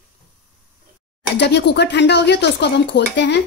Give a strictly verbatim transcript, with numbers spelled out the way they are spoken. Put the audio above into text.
जब ये कुकर ठंडा हो गया तो उसको अब हम खोलते हैं।